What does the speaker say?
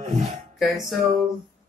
Okay, so.